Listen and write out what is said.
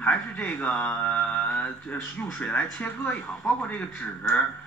还是这个用水来切割也好，包括这个纸。